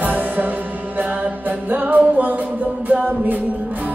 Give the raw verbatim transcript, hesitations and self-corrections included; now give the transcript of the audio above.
Asang tinatanaw ang damdamin.